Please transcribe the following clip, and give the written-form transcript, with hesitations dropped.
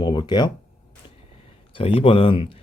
볼게요. 자, 2번은.